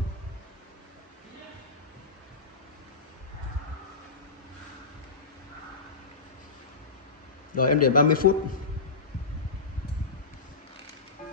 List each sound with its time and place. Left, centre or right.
7.5 s a man's voice: left